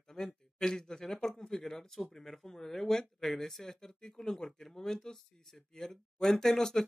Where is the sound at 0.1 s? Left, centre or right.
Centre.